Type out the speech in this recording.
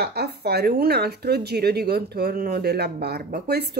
A fare un altro giro di contorno della barba. Questo